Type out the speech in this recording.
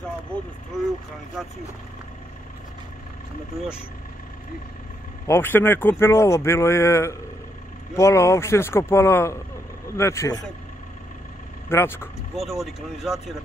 Za vodu, struju, kanalizaciju. Ima tu još. Opština je kupila ovo, bilo je pola opštinsko, pola nečije. Gradsko. Vodovod i kanalizacija.